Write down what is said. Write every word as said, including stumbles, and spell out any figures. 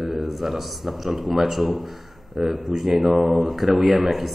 Zaraz na początku meczu. Później no, kreujemy jakieś